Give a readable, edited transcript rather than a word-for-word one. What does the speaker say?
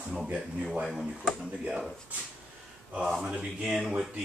Nothing will get in your way when you're putting them together. I'm going to begin with the